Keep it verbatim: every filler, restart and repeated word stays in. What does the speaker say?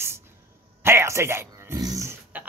Hail Satan!